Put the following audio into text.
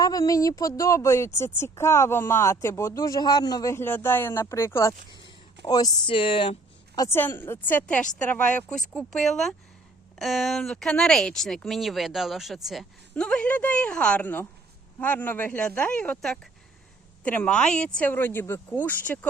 Трави мені подобаються, цікаво мати, бо дуже гарно виглядає, наприклад, ось, а це теж трава якусь купила. Канарейчник мені видало, що це. Ну, виглядає гарно. Гарно виглядає, отак тримається, вроді би кущиком.